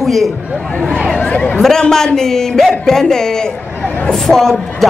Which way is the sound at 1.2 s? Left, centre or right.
Left.